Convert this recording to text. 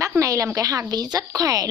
Bác này là một cái hạc vĩ rất khỏe.